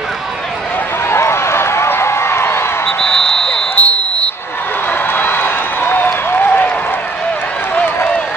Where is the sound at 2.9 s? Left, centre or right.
Centre.